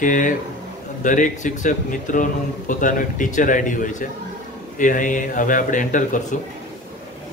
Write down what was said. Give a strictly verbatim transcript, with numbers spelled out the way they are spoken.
કે દરેક શિક્ષક મિત્રોનું પોતાનું એક ટીચર આઈડી હોય છે, એ અહીં હવે આપણે એન્ટર કરશું.